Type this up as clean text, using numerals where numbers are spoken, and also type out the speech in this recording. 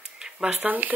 Bastante.